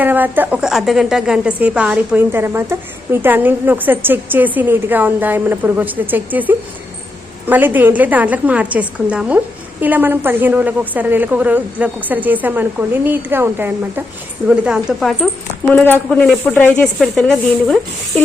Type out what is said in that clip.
తర్వాత ఒక అర్ధగంట గంట సేపు ఆరిపోయిన తర్వాత వీటన్నింటిని ఒకసారి చెక్ చేసి నీట్గా ఉందా, ఏమైనా పురుగు వచ్చిందా చెక్ చేసి మళ్ళీ దేంట్లో దాంట్లోకి మార్చేసుకుందాము. ఇలా మనం 15 రోజులకు ఒకసారి, నెలకు ఒక రోజులకు ఒకసారి చేసామనుకోండి నీట్గా ఉంటాయన్నమాట. ఇదిగోండి, దాంతోపాటు మునగాకు కూడా నేను ఎప్పుడు డ్రై చేసి పెడతాను కదా, దీన్ని కూడా ఇలా.